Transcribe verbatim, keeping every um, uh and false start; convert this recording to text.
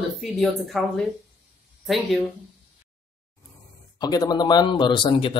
The video to complete. Thank you. Oke teman-teman, barusan kita